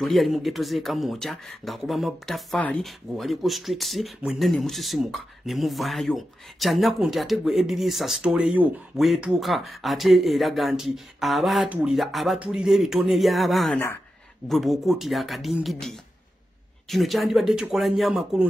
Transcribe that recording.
Oli yali mu ghetto z'ekamwokya ng'akuba mataffaali, gwe wali ku streets, mwenna ne musisimuka ne muvaayo. Kyannaku nti ate gwe Edirisa story yo weetuuka ate eraga nti abatuulira ebitone by'abaana, gwe bw'okuutira akadingidi. Kino kyandibadde kikola nnyo amakulu.